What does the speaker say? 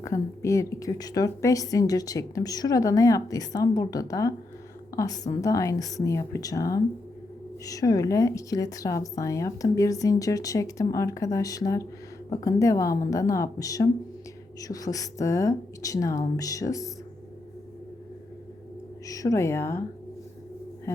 Bakın 1, 2, 3, 4, 5 zincir çektim. Şurada ne yaptıysam burada da aslında aynısını yapacağım. Şöyle ikili trabzan yaptım. Bir zincir çektim arkadaşlar. Bakın devamında ne yapmışım? Şu fıstığı içine almışız. Şuraya.